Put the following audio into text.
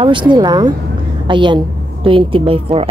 Hours nila, ayan, 20 by 4.